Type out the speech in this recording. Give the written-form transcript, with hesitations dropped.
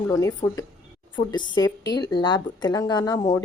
Food safety lab Telangana.